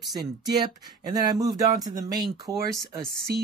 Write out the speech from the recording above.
And dip, and then I moved on to the main course, a sea